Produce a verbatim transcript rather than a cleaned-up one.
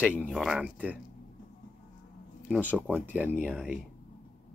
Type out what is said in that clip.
Sei ignorante. Non so quanti anni hai.